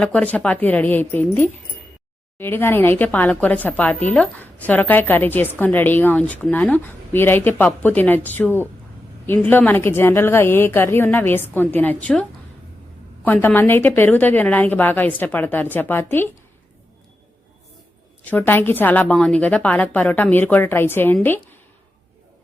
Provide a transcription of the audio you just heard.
పాలకూర చపాతీ రెడీ అయిపోయింది. వేడిగా నేనైతే పాలకూర చపాతీలో సొరకాయ కర్రీ చేసుకొని రెడీగా ఉంచుకున్నాను. మీరైతే పప్పు తినచ్చు, ఇంట్లో మనకి జనరల్గా ఏ కర్రీ ఉన్నా వేసుకొని తినచ్చు. కొంతమంది అయితే పెరుగుతో తినడానికి బాగా ఇష్టపడతారు చపాతీ. చూడటానికి చాలా బాగుంది కదా పాలక్ పరోటా. మీరు కూడా ట్రై చేయండి.